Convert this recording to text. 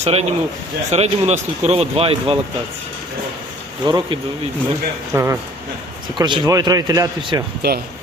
В середньому у нас тут корова 2,2 лактації. 2 роки і 2. Ага. Це, коротше, двоє-троє телят і все. Так.